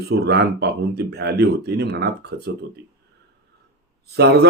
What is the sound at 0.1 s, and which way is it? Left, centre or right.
Speech, right.